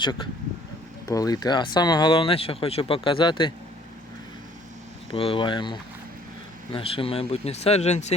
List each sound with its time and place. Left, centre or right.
0.0 s speech: centre
5.1 s speech: left